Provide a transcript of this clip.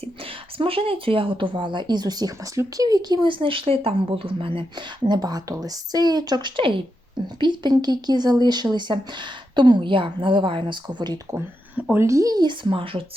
Смаженицю я готувала із усіх маслюків, які ми знайшли. Там було в мене небагато лисичок, ще й підпеньки, які залишилися. Тому я наливаю на сковорідку олії, смажу.